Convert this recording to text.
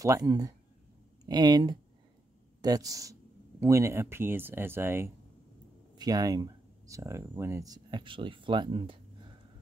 Flattened, and that's when it appears as a flame. So when it's actually flattened.